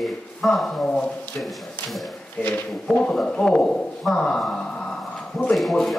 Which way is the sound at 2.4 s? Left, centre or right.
Left.